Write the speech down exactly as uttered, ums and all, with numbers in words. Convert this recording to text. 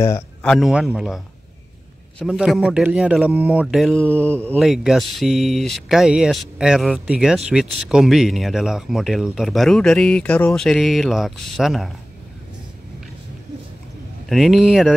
Anuan malah. Sementara modelnya adalah model Legacy Sky S R tiga Switch Kombi. Ini adalah model terbaru dari karoseri Laksana. Dan ini adalah